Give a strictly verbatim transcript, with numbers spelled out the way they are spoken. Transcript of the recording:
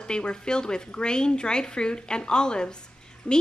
They were filled with grain, dried fruit, and olives.